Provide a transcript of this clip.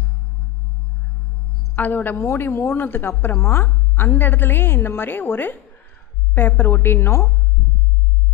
அதோட மூடி மூடினதுக்கு அப்புறமா அந்த இடத்துலையே இந்த மாதிரி ஒரு பேப்பர் ஒட்டிடணும்.